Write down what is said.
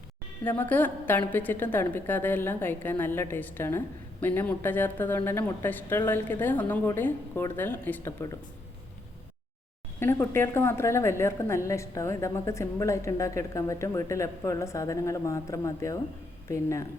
ഇത് നമുക്ക് തണുപ്പിച്ചിട്ടും തണുപ്പിക്കാതെ എല്ലാം കഴിക്കാൻ നല്ല ടേസ്റ്റാണ്. പിന്നെ മുട്ട ചേർത്തത് കൊണ്ട് തന്നെ മുട്ട ഇഷ്ടമുള്ളവർക്കിത് ഒന്നും കൂടി കൂടുതൽ ഇഷ്ടപ്പെടും. പിന്നെ കുട്ടികൾക്ക് മാത്രമല്ല വലിയവർക്കും നല്ല ഇഷ്ടമാവും. ഇത് നമുക്ക് സിമ്പിളായിട്ട് ഉണ്ടാക്കിയെടുക്കാൻ പറ്റും. വീട്ടിലെപ്പോഴുള്ള സാധനങ്ങൾ മാത്രം മതിയാവും. പിന്നെ.